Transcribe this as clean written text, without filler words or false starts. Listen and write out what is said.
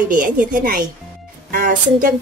Đĩa như thế này. Xin chân.